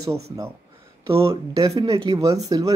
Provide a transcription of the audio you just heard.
Of now. तो definitely once silver.